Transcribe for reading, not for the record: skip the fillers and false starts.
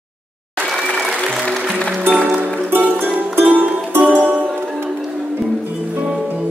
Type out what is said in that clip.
(no speech)